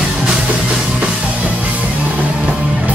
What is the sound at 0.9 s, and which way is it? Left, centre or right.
Music, right.